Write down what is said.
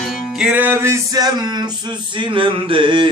Girebilsem şu sinemde.